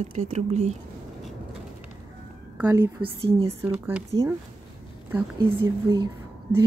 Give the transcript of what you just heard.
5 рублей. Калифу синяя 41. Так, Easy Wave.